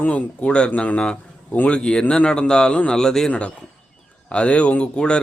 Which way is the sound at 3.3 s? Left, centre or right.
Left.